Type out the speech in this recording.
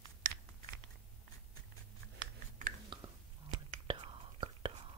Dog, dog.